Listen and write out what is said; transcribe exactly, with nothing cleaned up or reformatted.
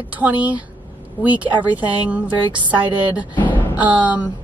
twenty week everything, very excited. Um,